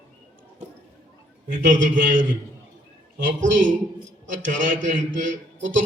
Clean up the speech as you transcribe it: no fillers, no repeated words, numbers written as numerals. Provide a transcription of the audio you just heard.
Enter the dragon. అప్పుడు ఆ karate అంటే కొత్త.